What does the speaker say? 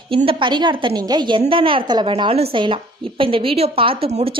இந்த பரிகாரத்தை நீங்கள் எந்த நேரத்தில் வேணாலும் செய்யலாம். இப்போ இந்த வீடியோ பார்த்து முடிச்ச.